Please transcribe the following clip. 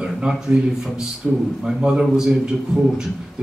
Not really from school. My mother was able to quote the